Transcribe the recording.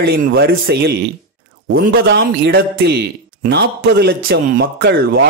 வரிசையில் 9ஆம் இடத்தில் 40 லட்சம் மக்கள்.